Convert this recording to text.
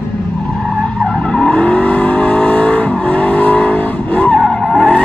(no speech)